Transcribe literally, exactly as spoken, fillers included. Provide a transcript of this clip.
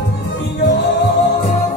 Migliore.